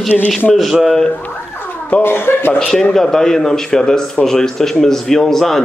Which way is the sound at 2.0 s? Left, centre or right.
Left.